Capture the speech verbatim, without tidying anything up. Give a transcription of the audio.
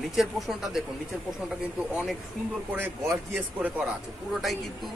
নিচের পোর্শনটা দেখুন, নিচের পোর্শনটা কিন্তু অনেক সুন্দর করে গর্জিয়াস করে করা আছে, পুরোটাই কিন্তু।